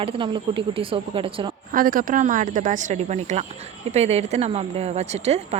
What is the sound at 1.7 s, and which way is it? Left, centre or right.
A woman's voice, right.